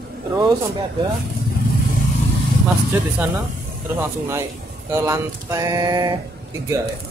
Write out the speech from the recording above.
Terus sampai ada masjid di sana, terus langsung naik ke lantai 3 ya.